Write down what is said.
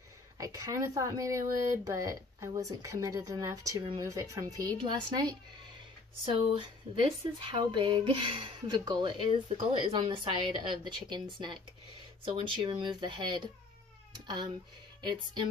I kind of thought maybe I would, but I wasn't committed enough to remove it from feed last night. So this is how big the gullet is. The gullet is on the side of the chicken's neck. So once you remove the head, it's in